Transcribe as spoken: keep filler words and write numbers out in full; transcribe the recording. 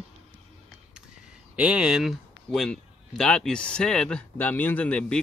And when that is said, that means that the